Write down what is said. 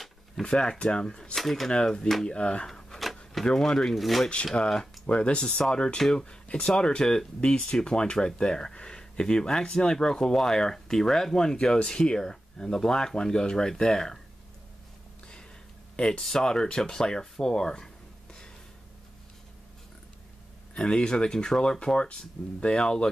In fact, speaking of the, if you're wondering which where this is soldered to, it's soldered to these 2 points right there. If you accidentally broke a wire, the red one goes here, and the black one goes right there. It's soldered to player 4. And these are the controller ports. They all look